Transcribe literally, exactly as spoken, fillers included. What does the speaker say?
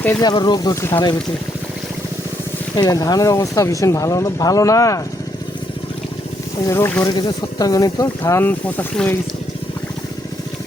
এই যে আবার রোগ ধরছে ধানের ভিতরে। এই যে ধানের অবস্থা ভীষণ ভালো না, ভালো না। এই যে রোগ ধরে গেছে ছত্রাকজনিত, ধান পচা শুরু হয়ে গেছে।